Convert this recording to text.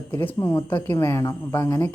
ഇത്തിരി സ്മൂത്തൊക്കെ വേണം. അപ്പോൾ അങ്ങനെ.